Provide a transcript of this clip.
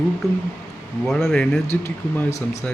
ക്യൂട്ടും വളരെ എനർജറ്റിക്കുമായി.